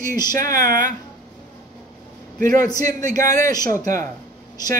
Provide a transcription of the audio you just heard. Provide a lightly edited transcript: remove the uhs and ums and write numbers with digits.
אישה ורוצים לגרש אותה.